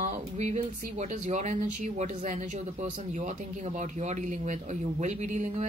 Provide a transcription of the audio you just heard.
We will see what is your energy, what is the energy of the person you are thinking about, you are dealing with, or you will be dealing with.